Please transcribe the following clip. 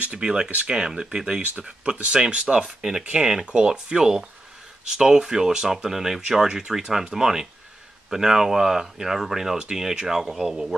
To be like a scam that they used to put the same stuff in a can and call it fuel, stove fuel or something, and they charge you 3 times the money. But now, you know, everybody knows denatured alcohol will work.